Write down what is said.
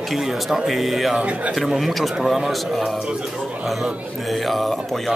Aquí está, y tenemos muchos programas de apoyar.